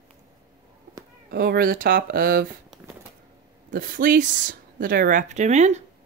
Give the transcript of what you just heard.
Over the top of the fleece that I wrapped him in.